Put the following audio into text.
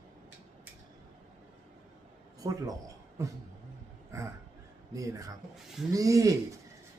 โคตรหล่อ นี่นะครับ นี่